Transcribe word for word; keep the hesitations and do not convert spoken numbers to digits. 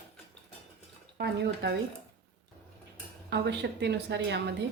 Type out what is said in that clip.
पाणी ओतावे. आवश्यकतेनुसार यामध्ये.